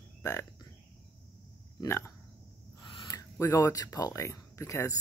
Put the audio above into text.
But no. We go with Chipotle because